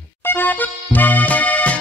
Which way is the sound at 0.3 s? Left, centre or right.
Left.